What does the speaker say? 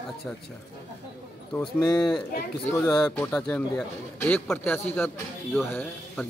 अच्छा, तो उसमें किसको जो है कोटा चयन दिया? एक प्रत्याशी का जो है।